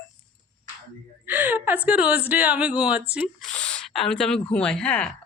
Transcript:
আজকে rose day আমি ঘুমাচ্ছি, আমি ঘুমাই, হ্যাঁ।